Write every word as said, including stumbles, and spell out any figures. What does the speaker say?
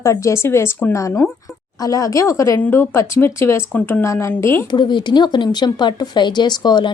Cut చేసి వేసుకున్నాను. అలాగే ఒక రెండు పచ్చిమిర్చి వేసుకుంటున్నానండి. ఇప్పుడు వీటిని ఒక నిమిషం పాటు ఫ్రై చేసుకోవాలండి.